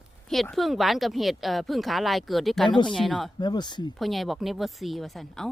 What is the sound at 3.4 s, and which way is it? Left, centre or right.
Speech, centre.